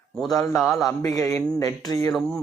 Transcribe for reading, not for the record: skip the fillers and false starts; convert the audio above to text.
முதல் நாள் அம்பிகையின் நெற்றியிலும்